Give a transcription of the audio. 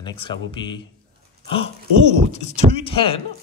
The next card will be... Oh, it's 210.